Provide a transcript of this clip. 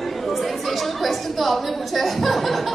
Sensational question तो आपने पूछा है।